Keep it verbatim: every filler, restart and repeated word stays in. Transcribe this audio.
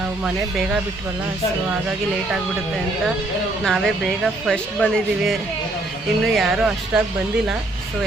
ಮನೆ ಬೇಗ ಬಿಟ್ವಲ್ಲ, ಸೊ ಹಾಗಾಗಿ ಲೇಟ್ ಆಗಿಬಿಡುತ್ತೆ ಅಂತ ನಾವೇ ಬೇಗ ಫಸ್ಟ್ ಬಂದಿದ್ದೀವಿ. ಇನ್ನು ಯಾರೂ ಅಷ್ಟಾಗಿ ಬಂದಿಲ್ಲ. ಸೊ.